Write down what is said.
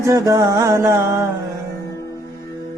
जगाला.